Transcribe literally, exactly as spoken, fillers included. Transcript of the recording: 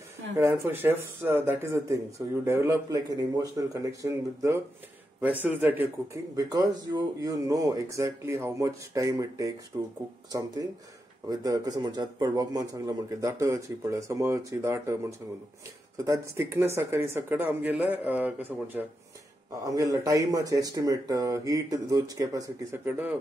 And for chefs, uh, that is a thing. So you develop like an emotional connection with the vessels that you're cooking because you you know exactly how much time it takes to cook something with the कसं म्हणजे आत पळ बाब सांगला म्हणजे दाटची पळ समची दाट म्हण सांगून. So that thickness सकरी सकड आमगेले कसं म्हणजे आमगेले टायमाचे एस्टिमेट, हीट दोच कॅपॅसिटी सकड.